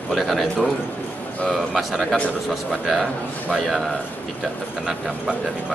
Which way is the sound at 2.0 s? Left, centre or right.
Centre.